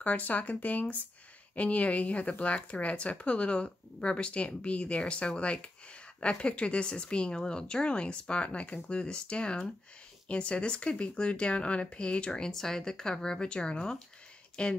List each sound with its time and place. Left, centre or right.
0.0 s speech: left